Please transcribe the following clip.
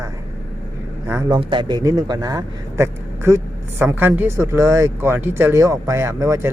นะลองแตะเบรกนิดนึงก่อนนะ แต่คือสำคัญที่สุดเลยก่อนที่จะเลี้ยวออกไปอ่ะไม่ว่าจะ